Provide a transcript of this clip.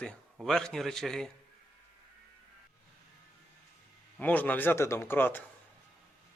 Верхні рычаги. Можна взяти домкрат.